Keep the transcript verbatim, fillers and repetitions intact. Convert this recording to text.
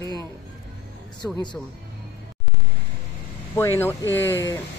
Sus insumos. Bueno, eh,